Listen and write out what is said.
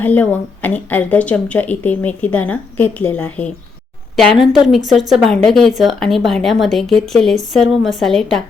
लवंग आणि अर्धा चमचा इथे मेथीदाणा घेतलेला आहे. त्यानंतर मिक्सरचं भांडं घ्यायचं आणि भांड्यामध्ये घेतलेले सर्व मसाले टाकून.